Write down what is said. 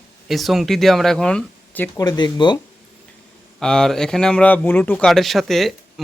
এই সংটি দিয়ে আমরা এখন চেক করে দেখব। আর এখানে আমরা ব্লুটুথ কার্ডের সাথে।